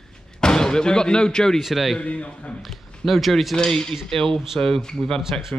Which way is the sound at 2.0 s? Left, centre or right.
Left.